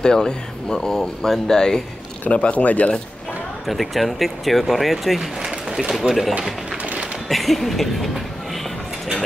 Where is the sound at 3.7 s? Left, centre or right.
Centre.